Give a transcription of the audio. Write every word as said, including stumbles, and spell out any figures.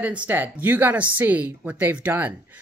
Instead, you got to see what they've done.